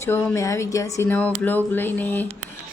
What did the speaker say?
જો અમે આવી ગયા છીએ નવો વ્લોગ લઈને.